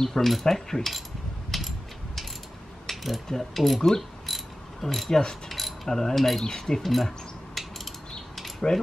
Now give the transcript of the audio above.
From the factory. But all good. It was just, I don't know, maybe stiff in the thread.